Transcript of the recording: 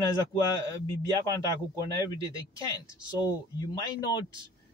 Unaweza kuwa bibi yako anataka kukuona every day, they can't. So you might not.